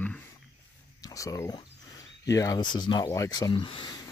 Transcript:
So yeah, this is not like some